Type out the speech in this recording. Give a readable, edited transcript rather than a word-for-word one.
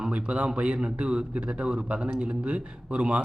நம்ம இப்போ தான் பயிர் நட்டு கிட்டத்தட்ட ஒரு 15லேருந்து ஒரு மாதம்.